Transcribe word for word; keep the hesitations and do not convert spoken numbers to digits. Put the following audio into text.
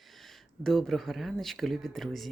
Доброго раночку, любі друзі!